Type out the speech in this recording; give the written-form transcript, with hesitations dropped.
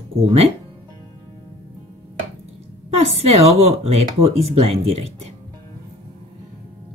Kurkume. Pa sve ovo lepo izblendirajte.